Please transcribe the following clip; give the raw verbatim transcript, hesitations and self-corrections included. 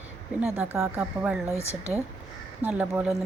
പിന്നെ അതൊക്കെ ആ കപ്പ് വെള്ളം ഒഴിച്ചിട്ട് നല്ലപോലെ ഒന്ന്.